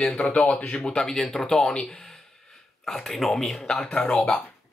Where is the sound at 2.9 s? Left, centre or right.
Centre.